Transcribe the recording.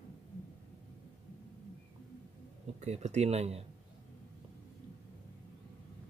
Oke, betinanya.